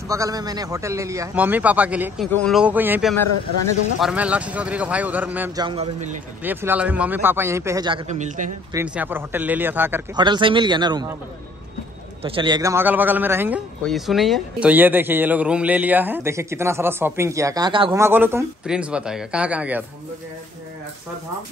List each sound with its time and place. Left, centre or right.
0.1 s a man's voice: centre
5.7 s speech: right
6.4 s a man's voice: centre; by 8.5 s right
8.7 s a man's voice: centre
12.2 s a man's voice: right; by 19.8 s centre